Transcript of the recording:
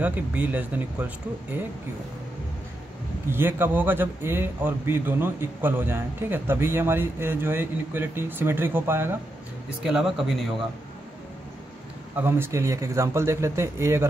कि b less than equals to a cube। ये कब होगा? जब ए और बी दोनों इक्वल हो जाएं, ठीक है, तभी ये हमारी जो है इनइक्वलिटी सिमेट्रिक हो पाएगा, इसके अलावा कभी नहीं होगा। अब हम इसके लिए एक एग्जांपल देख लेते हैं। ए अगर